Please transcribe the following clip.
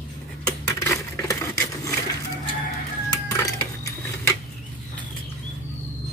(no speech)